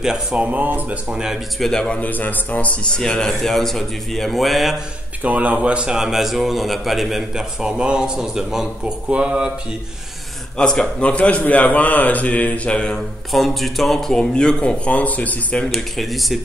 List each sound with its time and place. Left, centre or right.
0.0 s a man's voice: centre
0.5 s speech: right
1.1 s a man's voice: centre
1.7 s a man's voice: centre
2.0 s a man's voice: left; by 4.7 s centre
5.2 s a man's voice: centre
9.1 s a man's voice: centre
10.6 s a man's voice: centre
13.3 s a man's voice: centre; by 15.6 s left
15.6 s speech: centre